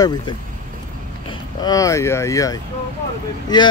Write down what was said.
Everything. Ay, ay, ay. Yeah.